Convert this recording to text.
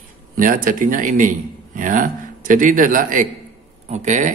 Ya, jadinya ini ya. Jadi ini adalah X. Oke,